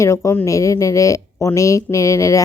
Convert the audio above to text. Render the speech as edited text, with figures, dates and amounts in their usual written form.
এরকম নেড়ে নেড়ে অনেক নেড়ে নেড়ে।